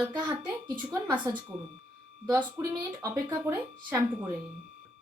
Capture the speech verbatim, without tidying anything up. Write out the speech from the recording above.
হালকা হাতে কিছুক্ষণ মাসাজ করুন। দশ কুড়ি মিনিট অপেক্ষা করে শ্যাম্পু করে নিন।